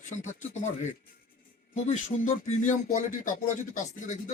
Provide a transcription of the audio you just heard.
Option থাকছে তোমার red. খুবই সুন্দর প্রিমিয়াম কোয়ালিটির কাপড় আছে, একটু কাছ থেকে দেখি।